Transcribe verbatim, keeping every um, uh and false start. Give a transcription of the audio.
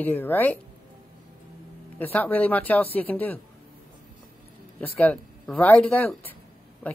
Do, right? There's not really much else you can do. Just gotta ride it out. Like